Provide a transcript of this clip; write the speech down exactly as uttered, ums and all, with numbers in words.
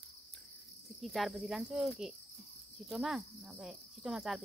कि चार बजी लान्छु कि छिटोमा, नभए छिटोमा चार बजी।